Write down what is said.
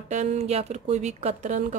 Cotton या फिर कोई भी कतरन।